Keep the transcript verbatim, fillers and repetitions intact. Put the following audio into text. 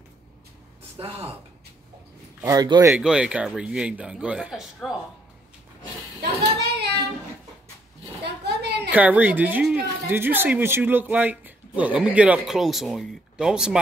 Stop. All right, go ahead. Go ahead, Kyrie. You ain't done. Go ahead. Like a straw. Don't go there now. Don't go there now. Kyrie, did you did you see what you look like? Look, I'm gonna get up close on you. Don't somebody.